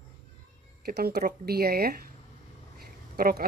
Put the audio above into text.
Kitong kerok dia ya. Kerok.